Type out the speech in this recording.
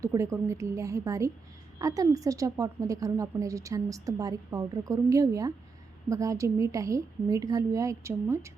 तुकडे करून घेतलेले आहे बारीक. आता मिक्सरच्या पॉटमध्ये घालून आपण याची छान मस्त बारीक पावडर करून घेऊया. बघा, जे मीठ आहे, मीठ घालूया 1 चम्मच.